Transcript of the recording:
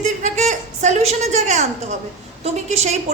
পরিস্থিতিটাকে সলিউশনের জায়গায় আনতে হবে। তুমি কি সেই